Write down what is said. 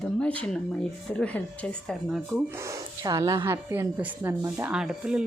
పెద్దమ్మాయి, చిన్నమ్మాయి ఇద్దరు హెల్ప్ చేస్తారు నాకు. చాలా హ్యాపీ అనిపిస్తుంది అనమాట. ఆడపిల్లలు.